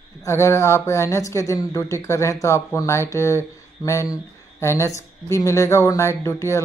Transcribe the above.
अगर आप NH के दिन ड्यूटी कर रहे हैं तो आपको नाइट में NH भी मिलेगा और नाइट ड्यूटी।